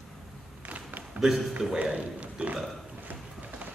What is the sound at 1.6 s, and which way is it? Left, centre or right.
Speech, centre.